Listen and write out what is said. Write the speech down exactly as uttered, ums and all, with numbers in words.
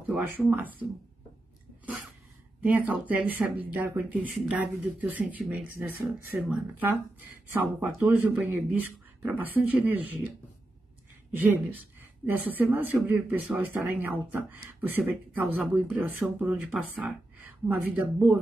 Que eu acho o máximo. Tenha cautela e sabe lidar com a intensidade dos teus sentimentos nessa semana, tá? Salmo quatorze, o banho hibisco para bastante energia. Gêmeos, nessa semana seu brilho pessoal estará em alta. Você vai causar boa impressão por onde passar. Uma vida boa.